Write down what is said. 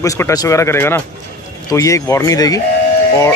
इसको टच वगैरह करेगा ना तो ये एक वार्निंग देगी और।